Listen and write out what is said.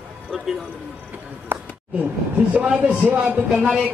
रब्बिल आलमीन. समाज सेवा करणारे.